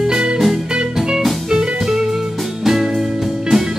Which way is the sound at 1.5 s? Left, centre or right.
Centre.